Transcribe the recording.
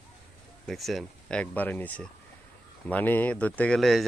দেখছেন একবারে নিচে, মানে ধরতে গেলে এই যে।